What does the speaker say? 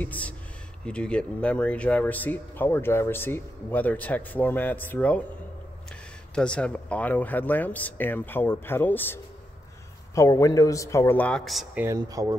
You do get memory driver seat, power driver seat, WeatherTech floor mats throughout. Does have auto headlamps and power pedals, power windows, power locks, and power